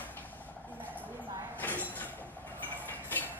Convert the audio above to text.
Đi lại phố Yên Bái.